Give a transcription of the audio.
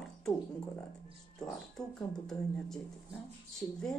Tu, încă o dată, ești doar tu câmpul tău energetic, da? Și vezi.